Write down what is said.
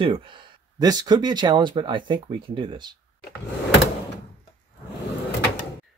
This could be a challenge, but I think we can do this.